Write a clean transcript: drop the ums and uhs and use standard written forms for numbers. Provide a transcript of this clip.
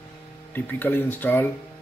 Typically installed.